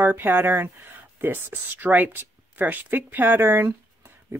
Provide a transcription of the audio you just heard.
Pattern, this striped fresh fig pattern. We've